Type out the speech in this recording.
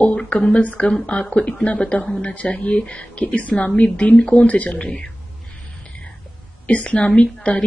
और कम अज़ कम आपको इतना पता होना चाहिए कि इस्लामी दिन कौन से चल रहे हैं, इस्लामिक तारीख।